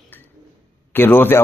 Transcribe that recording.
कि रोज़।